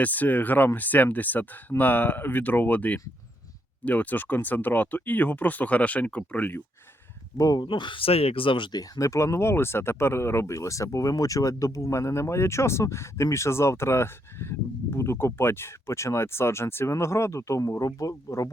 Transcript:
Десь грам 70 на відро води оцього ж концентрату, і його просто хорошенько пролью. Бо, ну, все як завжди. Не планувалося, а тепер робилося. Бо вимочувати добу в мене немає часу. Тим більше завтра буду копати, починати саджанці винограду, тому робота.